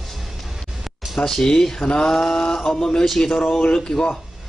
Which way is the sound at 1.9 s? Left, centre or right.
Centre.